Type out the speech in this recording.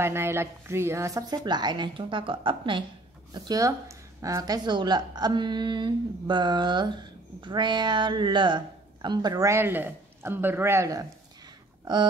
Bài này là sắp xếp lại này, chúng ta có up này, được chưa? Cái dù là umbrella, umbrella, umbrella.